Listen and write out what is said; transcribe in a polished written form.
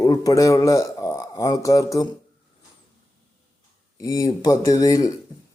ഉൾപ്പെടെയുള്ള ആൾക്കാർക്കും ഈ പദ്ധതിയിൽ.